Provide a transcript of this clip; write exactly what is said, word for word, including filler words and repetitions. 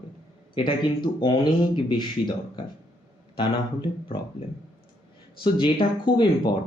এটা কিন্তু অনেক বেশি দরকার, তা না হলে প্রবলেম। সো যেটা খুব ইম্পর্টেন্ট।